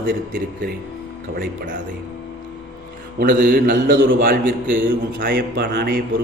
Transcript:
அவதரித்திருக்கிறேன். கவலைப்படாதே. உனது நல்லதொரு வாழ்விற்கு உன் சாயப்பா நானே.